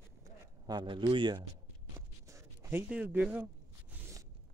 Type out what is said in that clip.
Hallelujah. Hey, little girl.